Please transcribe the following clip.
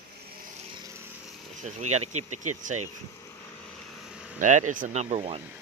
He says we got to keep the kids safe. That is the number one.